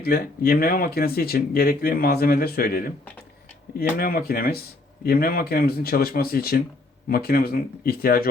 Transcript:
Yemleme makinesi için gerekli malzemeleri söyleyelim. Yemleme makinemizin çalışması için makinemizin ihtiyacı